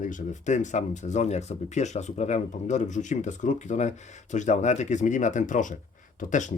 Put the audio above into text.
Żeby w tym samym sezonie, jak sobie pierwszy raz uprawiamy pomidory, wrzucimy te skorupki, to one coś dały. Nawet jak je zmienimy na ten proszek, to też nic.